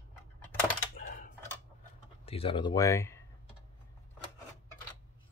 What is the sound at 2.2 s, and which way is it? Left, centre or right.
Speech, centre.